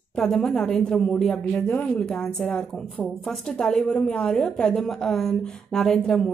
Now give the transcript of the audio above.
பிரதமர் நரேந்திர மோடி அப்படின்றது உங்களுக்கு ஆன்சராக இருக்கும். ஸோ ஃபஸ்ட்டு தலைவரும் யார்? பிரதமர் நரேந்திர மோடி.